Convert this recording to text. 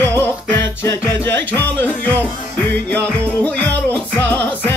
Yok, dert çekecek halın yok. Dünya dolu yar olsa.